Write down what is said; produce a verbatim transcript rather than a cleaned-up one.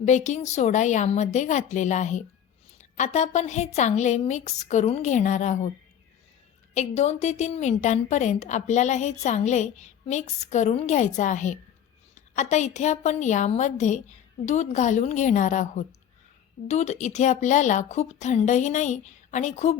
Baking सोडा यामध्ये घातलेला आहे. आता आपण हे चांगले मिक्स करून घेणार आहोत. एक दोन ते तीन मिनिटांपर्यंत आपल्याला हे चांगले मिक्स करून घ्यायचं आहे. आता इथे आपण यामध्ये दूध घालून घेणार आहोत. दूध इथे आपल्याला खूप थंडही नाही आणि खूप.